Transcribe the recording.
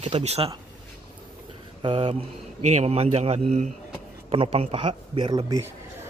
Kita bisa ini memanjangkan penopang paha biar lebih.